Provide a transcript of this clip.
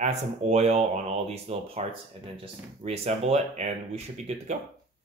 Add some oil on all these little parts and then just reassemble it, and we should be good to go.